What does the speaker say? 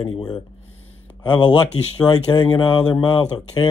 Anywhere. Have a Lucky Strike hanging out of their mouth or